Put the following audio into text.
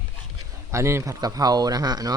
อันนี้ผัดกะเพรานะฮะเนาะ